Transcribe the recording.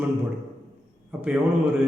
Board. அப்போ எவ்வளோ ஒரு